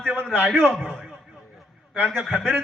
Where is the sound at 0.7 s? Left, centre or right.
Centre.